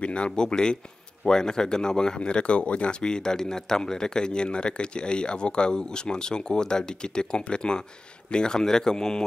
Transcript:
Tribunal boobule. Waaye nag gannaaw ba nga xam ne rek audience bi daal dina tàmbale rek, ñenn rek ci ay avocat yu Ousmane Sonko daal di quitter complètement li nga xam ne rek moom.